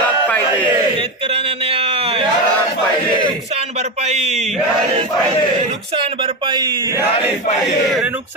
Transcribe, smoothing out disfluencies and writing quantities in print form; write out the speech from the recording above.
शेतकऱ्यांना न्याय, नुकसान भरपाई, नुकसान भरपाई, अरे नुकसान.